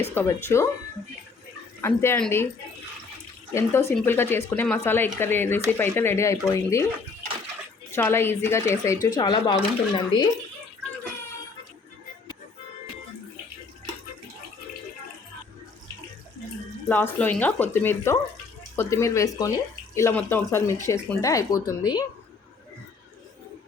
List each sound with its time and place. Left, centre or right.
0.1 s speech: centre
1.8 s speech: centre
3.5 s speech: centre
7.9 s speech: centre
16.9 s speech: centre